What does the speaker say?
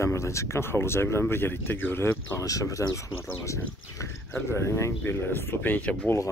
Ta'mirdan chiqqan hovli joy bilan birgalikda ko'rib, tanishib o'tamiz, hurmatli obunachilar. Ellarining berlari ступенька bo'lgan.